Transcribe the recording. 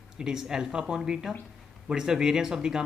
It is alpha upon beta. What is the variance of the gamma?